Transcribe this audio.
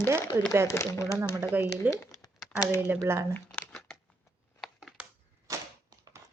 ഒരു പാക്കറ്റും കൂടെ നമ്മുടെ കയ്യിൽ അവൈലബിളാണ്.